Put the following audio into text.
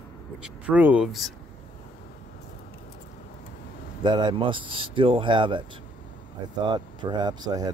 Which proves that I must still have it. I thought perhaps I had